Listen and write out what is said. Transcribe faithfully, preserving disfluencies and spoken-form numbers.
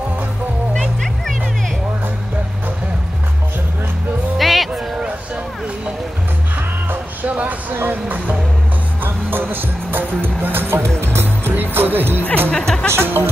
They decorated it. Dance. How shall I send thee? I'm gonna send three by three, three for the heathen, two.